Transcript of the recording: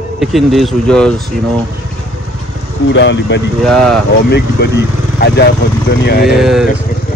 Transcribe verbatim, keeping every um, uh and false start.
Taking this will just, you know, Cool down the body. Yeah. Or make the body agile for the journey ahead. Yes.